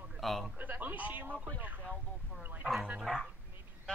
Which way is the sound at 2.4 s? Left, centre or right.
Right.